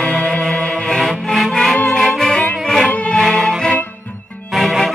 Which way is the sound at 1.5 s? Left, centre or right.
Centre.